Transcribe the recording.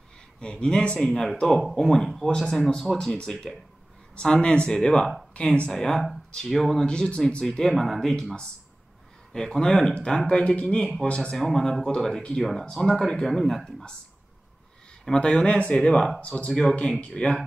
2年生になると主に放射線の装置について、3年生では検査や治療の技術について学んでいきます。このように段階的に放射線を学ぶことができるような、そんなカリキュラムになっています。また4年生では卒業研究や